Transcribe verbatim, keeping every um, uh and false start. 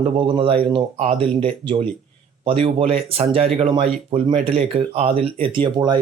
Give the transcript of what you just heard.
കൊണ്ടുപോകുന്നതായിരുന്നു ആദിലിന്റെ ജോലി. പതിവ് പോലെ സഞ്ചാരികളുമായി പുൽമേട്ടിലേക്ക് ആദിൽ എത്തിയപ്പോഴായിരുന്നു.